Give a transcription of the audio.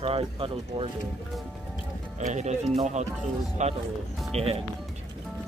Try paddleboarding. He doesn't know how to paddle and.